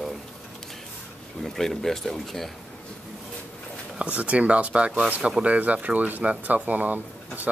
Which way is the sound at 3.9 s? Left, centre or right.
Centre.